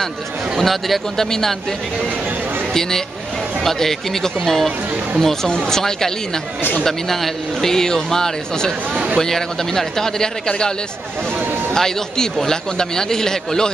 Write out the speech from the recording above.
Una batería contaminante tiene químicos como son alcalinas, que contaminan ríos, mares, entonces pueden llegar a contaminar. Estas baterías recargables hay dos tipos, las contaminantes y las ecológicas.